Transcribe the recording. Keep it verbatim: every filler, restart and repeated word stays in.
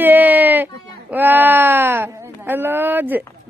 Wow. Hello.